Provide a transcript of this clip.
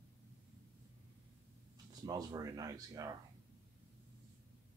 It smells very nice, yeah.